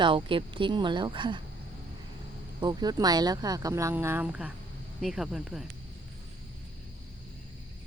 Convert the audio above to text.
ก่าเก็บทิ้งหมดแล้วค่ะ ปลูกชุดใหม่แล้วค่ะกำลังงามค่ะ นี่ค่ะเพื่อนๆ